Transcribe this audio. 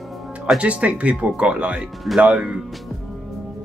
I just think people have got like low.